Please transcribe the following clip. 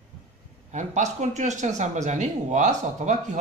And past continuous tense আমরা জানি ওয়াজ অথবা কি।